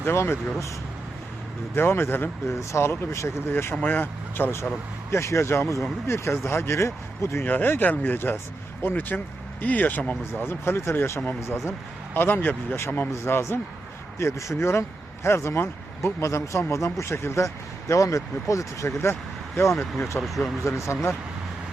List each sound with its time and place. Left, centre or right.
0.0 s speech: left
1.7 s speech: left
3.1 s speech: left
3.5 s speech: left
3.8 s speech: left
5.1 s speech: left
7.4 s speech: left
10.3 s speech: left
12.1 s speech: left
14.2 s a man's voice: left
20.2 s speech: centre
20.7 s a man's voice: left